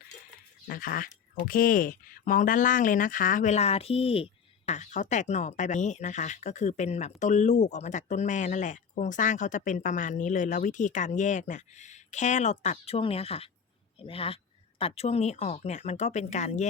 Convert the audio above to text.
นะคะ โอเค มองด้านล่างเลยนะคะ เวลาที่เขาแตกหน่อไปแบบนี้นะคะ ก็คือเป็นแบบต้นลูกออกมาจากต้นแม่นั่นแหละ โครงสร้างเขาจะเป็นประมาณนี้เลย แล้ววิธีการแยกเนี่ย แค่เราตัดช่วงนี้ค่ะ เห็นไหมคะ ตัดช่วงนี้ออกเนี่ย มันก็เป็นการแยก